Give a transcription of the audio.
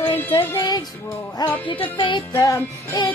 Techniques will help you defeat them. It